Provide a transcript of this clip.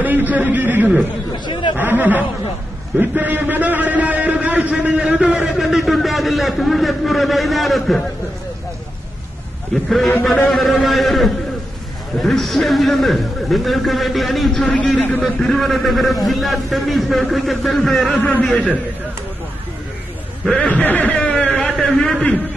അണിയിച്ചൊരുക്കിയിരിക്കുന്നു. ആഹാ, ഇത്രയും മനോഹരമായ ഒരു കാഴ്ച നിങ്ങൾ ഇതുവരെ കണ്ടിട്ടുണ്ടാകില്ല. പൂജപ്പുര മൈതാനത്ത് ഇത്രയും മനോഹരമായൊരു ദൃശ്യം ഇരുന്ന് നിങ്ങൾക്ക് വേണ്ടി അണിയിച്ചൊരുക്കിയിരിക്കുന്നു തിരുവനന്തപുരം ജില്ലാ tennis ball cricket welfare association. What a beauty!